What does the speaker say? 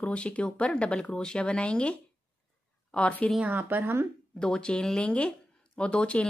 Crochet के ऊपर double crochet बनाएंगे और फिर यहाँ पर हम 2 चेन लेंगे और 2 चेन।